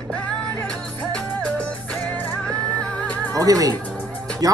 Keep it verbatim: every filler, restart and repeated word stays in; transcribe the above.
Okay, wait.